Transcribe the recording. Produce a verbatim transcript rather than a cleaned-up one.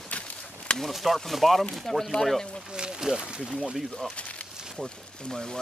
You want to start from the bottom, work your way up. Yes, because you want these up. Of course, in my life.